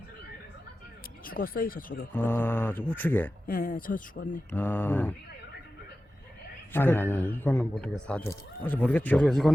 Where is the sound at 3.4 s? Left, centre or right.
Left.